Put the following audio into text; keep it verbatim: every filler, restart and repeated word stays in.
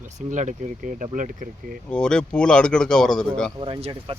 Single அடுக்கு இருக்குது, double அடுக்கு இருக்குது. ஒரே பூவில் அடுக்கடுக்காக வர்றது இருக்கா? ஒரு அஞ்சு அடுக்கு, பத்து.